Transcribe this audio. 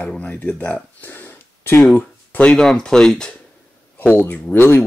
When I did that. Two, plate on plate holds really